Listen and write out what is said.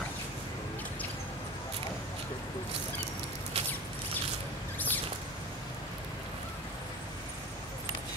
(no speech)